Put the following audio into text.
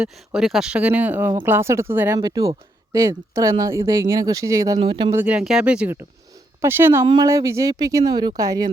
ഒരു കർഷകന് ക്ലാസ് എടുത്ത് തരാൻ പറ്റുമോ? ഇതേ ഇത്ര ഇത് ഇങ്ങനെ കൃഷി ചെയ്താൽ 150 ഗ്രാം ക്യാബേജ് കിട്ടും. പക്ഷേ നമ്മളെ വിജയിപ്പിക്കുന്ന ഒരു കാര്യം.